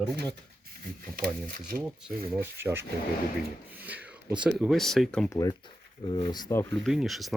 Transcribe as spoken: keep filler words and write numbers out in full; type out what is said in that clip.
Подарунок від компанії М Т З О, це у нас чашка йде людині. Оце весь цей комплект е, став людині шістнадцять.